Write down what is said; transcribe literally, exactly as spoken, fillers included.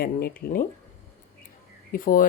అన్నిటిని. ఈ ఫోర్.